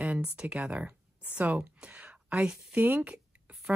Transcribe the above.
ends together. So I think from